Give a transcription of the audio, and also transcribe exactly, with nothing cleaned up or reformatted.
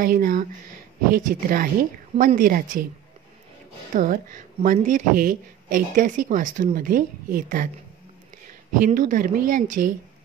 आहे ना, हे चित्र आहे मंदिराचे. तर मंदिर हे ऐतिहासिक वास्तूंमध्ये येतात. हिंदू धर्मीयांचे.